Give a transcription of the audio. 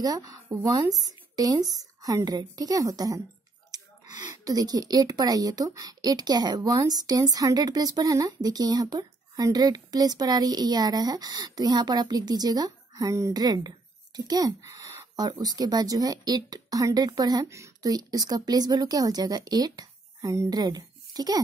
Ones, tense, hundred, ठीक है, होता है। तो देखिए 8 पर आइए, तो 8 क्या है, ones, tense, hundred place पर है ना। देखिए यहाँ पर 100 प्लेस पर आ रही है, ये आ रहा है, तो यहाँ पर आप लिख दीजिएगा 100, ठीक है। और उसके बाद जो है 800 पर है, तो उसका प्लेस वैल्यू क्या हो जाएगा, 800, ठीक है।